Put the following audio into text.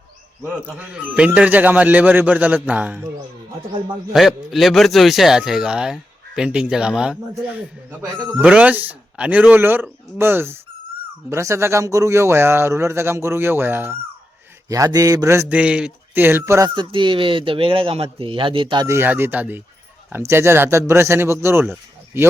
पेंटरच्या कामात labour Bieber चालत ना. आता खाली माणूस हय, लेबरचो विषय आहे काय पेंटिंगच्या कामात? माणसं लागत नाही. ब्रश आणि रोलर बस. ब्रशाचा काम करू घेऊ गया, रोलरचा काम करू घेऊ गया. ह्या दे, ब्रश दे, ते हेल्पर असतात ते वेगळ्या कामात, ते ह्या दे ता दे, ह्या दे ता दे. आमच्या ह्याच्यात हातात ब्रश आणि फक्त रोलर.